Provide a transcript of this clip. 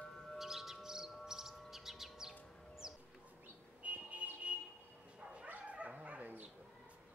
वहाँ जाएंगे ऊपर।